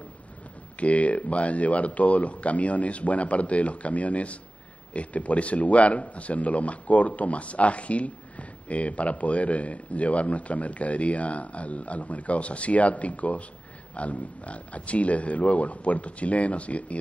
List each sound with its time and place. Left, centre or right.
0.7 s speech: left